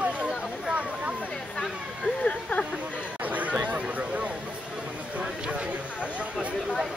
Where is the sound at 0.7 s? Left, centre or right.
Right.